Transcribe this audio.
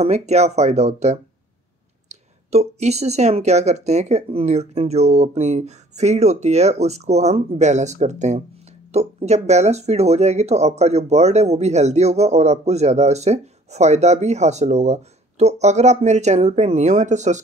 हमें क्या फ़ायदा होता है। तो इससे हम क्या करते हैं कि जो अपनी फीड होती है उसको हम बैलेंस करते हैं। तो जब बैलेंस फीड हो जाएगी तो आपका जो बर्ड है वो भी हेल्दी होगा और आपको ज़्यादा उससे फ़ायदा भी हासिल होगा। तो अगर आप मेरे चैनल पे न्यू हैं तो।